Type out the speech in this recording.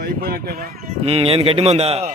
ఏంది గడ్డి మందా?